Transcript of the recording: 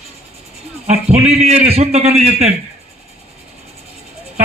আর থলি নিয়ে রেশন দোকানে যেতেন।